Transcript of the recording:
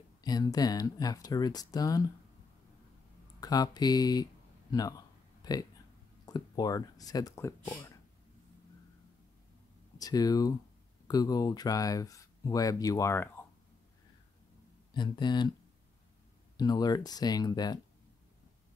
And then after it's done, copy, no, pay, clipboard, set clipboard to Google Drive web URL. And then an alert saying that.